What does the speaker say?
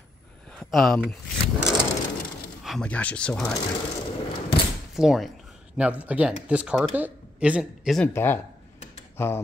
Oh my gosh, it's so hot. Flooring. Now, again, this carpet isn't bad.